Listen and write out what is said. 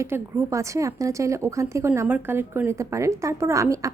একটা গ্রুপ আছে, আপনারা চাইলে ওখান থেকেও নাম্বার কালেক্ট করে নিতে পারেন। তারপরও আমি